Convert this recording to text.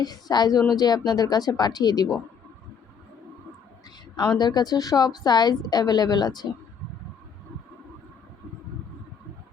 Size অনুযায়ী আপনাদের কাছে পাঠিয়ে দিব। আমাদের কাছে সব সাইজ অ্যাভেলেবেল আছে।